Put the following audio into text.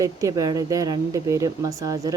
എത്തിയ പാടെ രണ്ടുപേരും മസാജർ.